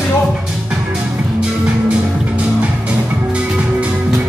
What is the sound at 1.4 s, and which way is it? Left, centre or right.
Music, centre.